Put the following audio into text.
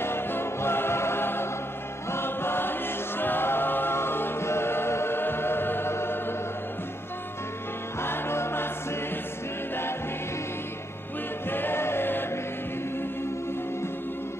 The world upon his shoulders. I know, my sister, that he will carry you.